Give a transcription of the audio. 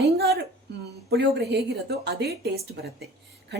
ಅಯ್ಯಂಗಾರ್ ಪುಳಿಯೋಗರೆ ಹೇಗಿರುತ್ತೋ ಅದೇ ಟೇಸ್ಟ್ ಬರುತ್ತೆ.